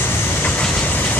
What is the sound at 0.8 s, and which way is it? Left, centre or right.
Vehicle, left.